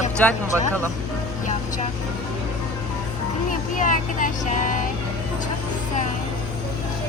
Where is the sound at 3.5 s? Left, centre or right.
Left.